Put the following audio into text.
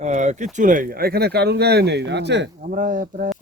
কিচ্ছু নেই এখানে, কারুর গায়ে নেই, আছে? আমরা প্রায়।